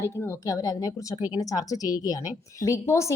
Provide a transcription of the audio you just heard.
ൊക്കെ അവർ അതിനെക്കുറിച്ചൊക്കെ ഇങ്ങനെ ചർച്ച ചെയ്യുകയാണ്. Big boss.